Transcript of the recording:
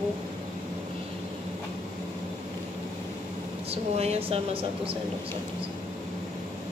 Semuanya sama, 1 sendok, 1 sendok.